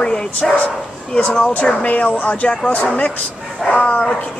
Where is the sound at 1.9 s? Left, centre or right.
Left.